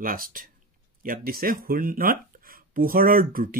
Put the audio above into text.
Last ইয়াত দিছে শূন্যত পোহৰৰ দ্ৰুতি।